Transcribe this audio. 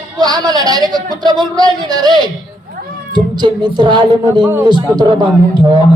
तू आम्हाला डायरेक्ट कुत्र बोलून राहिली ना रे. तुमचे मित्र आले म्हणे, इंग्लिश कुत्र बांधून ठेवा.